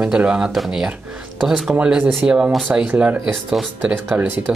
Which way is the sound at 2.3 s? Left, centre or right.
Right.